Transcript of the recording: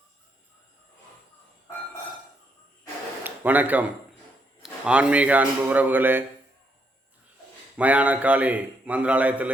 வணக்கம் ஆன்மீக அன்பு உறவுகளே, மயானகாளி மந்திராலயத்தில்.